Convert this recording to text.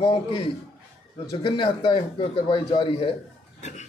युवाओं की जो जघन्य हत्याएं करवाई जा रही है।